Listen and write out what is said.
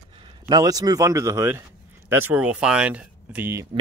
Now let's move under the hood. That's where we'll find the